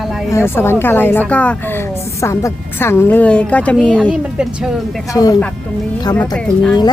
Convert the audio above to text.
สวรรคาลัยแล้วก็สามตะสั่งเลยก็จะมี อันนี้มันเป็นเชิงแต่เขา เชิง เอามาตัดตรงนี้ เขามาตัดตรงนี้และ